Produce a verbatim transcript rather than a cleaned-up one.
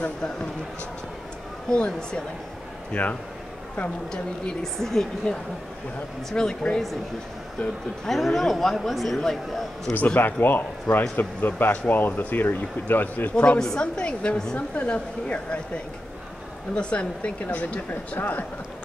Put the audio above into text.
Of the um, hole in the ceiling. Yeah. From W B D C. Yeah. What happened? It's really crazy. The, the I don't know. Why was it like that? It was the back wall, right? The the back wall of the theater. You could. Uh, it's probably Well, there was something. There was something up here, I think, unless I'm thinking of a different shot.